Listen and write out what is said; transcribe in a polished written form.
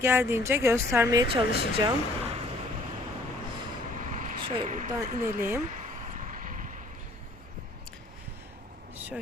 Geldiğince göstermeye çalışacağım. Şöyle buradan inelim. Şöyle.